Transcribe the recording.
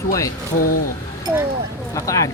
ช่วยโท โท แล้วก็อ่าน